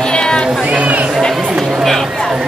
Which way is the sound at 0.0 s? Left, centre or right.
Left.